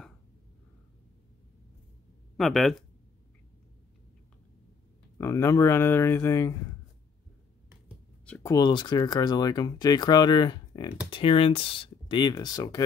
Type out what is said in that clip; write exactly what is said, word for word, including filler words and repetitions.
Not bad. No number on it or anything. Those are cool, those clear cards. I like them. Jae Crowder and Terrence Davis. Okay.